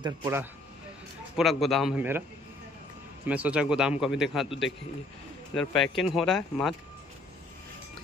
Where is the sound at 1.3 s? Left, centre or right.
Centre.